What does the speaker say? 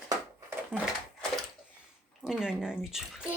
Anne anneciğim.